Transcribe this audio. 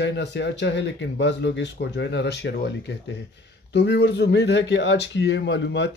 China से अच्छा है, लेकिन बाज़ लोग इसको जो है ना रशियन वाली कहते हैं। तो व्यूअर्स, उम्मीद है कि आज की ये मालूमात।